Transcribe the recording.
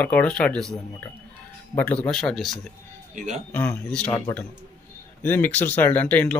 Work అవ్వడం start చేస్తుంది అనమాట. బట్టలు ఉతకడం స్టార్ట్ చేస్తుంది. ఇదా? ఇది స్టార్ట్ బటన్. ఇది మిక్స్డ్ సాలిడ్ అంటే ఇంట్లో.